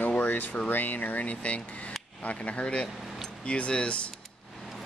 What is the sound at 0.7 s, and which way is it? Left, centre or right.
Speech, left.